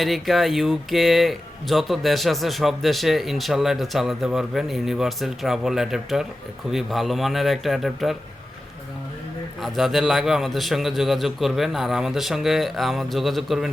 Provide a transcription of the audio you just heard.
America, UK, যত দেশ আছে সব দেশে ইনশাল্লাহ এটা চালাতে পারবেন। Universal travel adapter, খুবই ভালো মানের একটা অ্যাডাপ্টার। আর যাদের লাগবে আমাদের সঙ্গে যোগাযোগ করবেন। আর আমাদের সঙ্গে আমার যোগাযোগ করবেন।